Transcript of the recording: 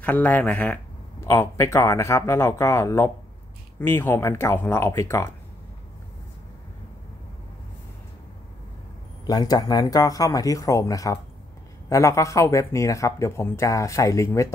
ขั้นแรกนะฮะ ออกไปก่อนนะครับ แล้วเราก็ลบ Mi Home อันเก่าของเราออกไปก่อน หลังจากนั้นก็เข้ามาที่ Chrome นะครับ แล้วเราก็เข้าเว็บนี้นะครับ เดี๋ยวผมจะใส่ลิงก์ไว้